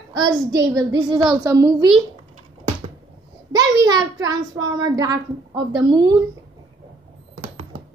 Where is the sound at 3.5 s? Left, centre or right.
Centre.